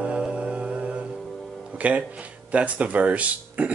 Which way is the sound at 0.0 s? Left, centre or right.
Right.